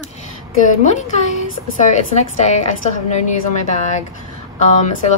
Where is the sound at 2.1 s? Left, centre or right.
Left.